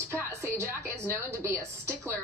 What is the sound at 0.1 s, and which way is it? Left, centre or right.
A woman's voice, right.